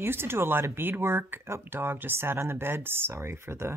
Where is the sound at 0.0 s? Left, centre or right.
Right.